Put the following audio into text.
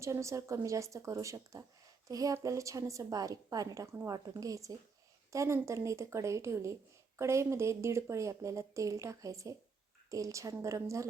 तुमच्यानुसार कमी जास्त करू शकता. तर हे आपल्याला छान असं बारीक पाणी टाकून वाटून घ्यायचे. त्यानंतर इथं कढई ठेवली. कढईमध्ये 1.5 पळी आपल्याला तेल टाकायचे. तेल छान गरम झालं.